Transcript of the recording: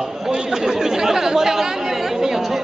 もう一気で止めに入る。しゃがんでますよね。